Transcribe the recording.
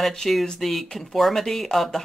To choose the conformity of the